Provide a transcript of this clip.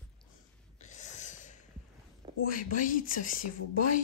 Ой, боится всего, боится.